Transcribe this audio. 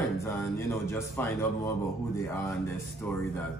And, you know, just find out more about who they are and their story that